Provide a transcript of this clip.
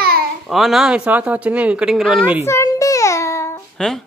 आ ना मेरे साथ आज चलने, कटिंग करवानी मेरी। संडे है। हैं?